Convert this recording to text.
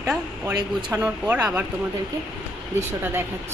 পরে গোছানোর পর আবার তোমাদেরকে দৃশ্যটা দেখাচ্ছি।